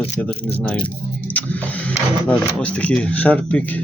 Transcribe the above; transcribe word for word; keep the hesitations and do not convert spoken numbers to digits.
Я навіть не знаю. Ладно, ось такий шарпік.